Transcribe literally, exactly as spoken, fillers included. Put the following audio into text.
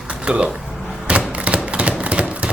ചെറുതാവും.